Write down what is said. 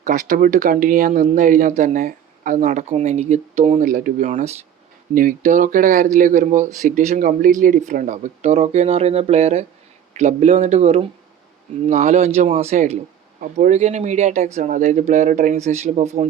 കഷ്ടപ്പെട്ട് കണ്ടിന്യൂ ചെയ്യാൻ നിന്ന് കഴിഞ്ഞാൽ തന്നെ അത് നടക്കുമെന്ന് എനിക്ക് തോന്നുന്നില്ല, to be honest. ഇനി വിക്ടർ റോക്കയുടെ കാര്യത്തിലേക്ക് വരുമ്പോൾ situation completely different ആണ്. വിക്ടർ റോക്കെ എന്ന് പറയുന്ന പ്ലെയർ ക്ലബ്ബിൽ വന്നിട്ട് വെറും 4-5 മാസമേ ആയിട്ടുള്ളൂ. അപ്പോഴേക്കും തന്നെ മീഡിയ അറ്റാക്സ് ആണ്. അതായത് പ്ലെയർ ട്രെയിനിങ് സെഷനിൽ പെർഫോം